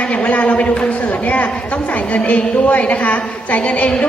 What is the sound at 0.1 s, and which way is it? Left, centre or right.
Speech, left.